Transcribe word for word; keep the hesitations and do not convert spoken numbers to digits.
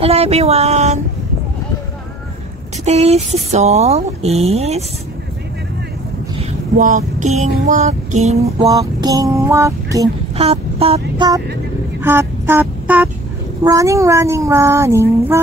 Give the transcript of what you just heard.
Hello everyone. Today's song is Walking, walking, walking, walking, hop, hop, hop, hop, hop, hop, running, running, running, running.